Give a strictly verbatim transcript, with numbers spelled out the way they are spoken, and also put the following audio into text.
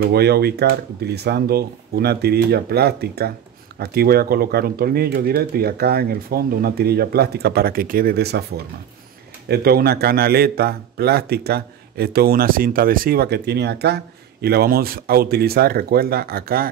Lo voy a ubicar utilizando una tirilla plástica. Aquí voy a colocar un tornillo directo y acá en el fondo una tirilla plástica para que quede de esa forma. Esto es una canaleta plástica, esto es una cinta adhesiva que tiene acá y la vamos a utilizar, recuerda, acá.